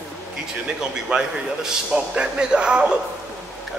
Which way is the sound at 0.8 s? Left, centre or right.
Centre.